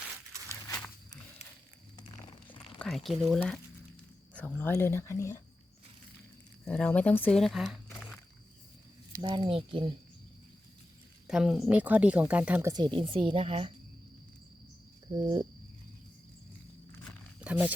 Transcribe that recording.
ขายกิโลละ200เลยนะคะเนี่ย เราไม่ต้องซื้อนะคะ บ้านมีกิน ทำนี่ข้อดีของการทำเกษตรอินทรีย์นะคะ คือ ธรรมช